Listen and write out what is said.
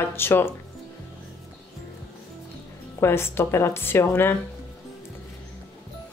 Faccio questa operazione.